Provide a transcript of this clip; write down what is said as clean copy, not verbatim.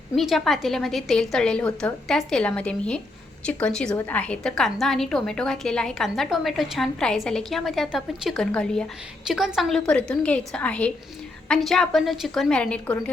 मी ज्या पातेल्यामध्ये तेल तळलेलं होतं त्याच तेलामध्ये मी हे चिकन शिजवत आहे. तर कांदा आणि टोमॅटो घातलेला आहे. कांदा टोमॅटो छान फ्राय झाले की यामध्ये आता आपण चिकन घालूया. चिकन चांगलं परतून घ्यायचं आहे आणि जे आपण चिकन मॅरिनेट करून